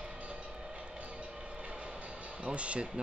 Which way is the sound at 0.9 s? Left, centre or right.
Right.